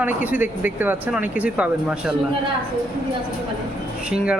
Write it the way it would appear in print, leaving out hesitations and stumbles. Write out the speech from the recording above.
অনেক কিছুই দেখতে পাচ্ছেন, অনেক কিছুই পাবেন মাশাআল্লাহ। সিঙ্গারা আছে, পুরি আছে দোকানে। সিঙ্গারা।